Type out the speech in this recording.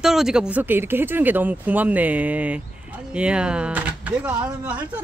떨어지가 무섭게 이렇게 해주는 게 너무 고맙네. 아니, 이야. 내가 안 하면 할 사람.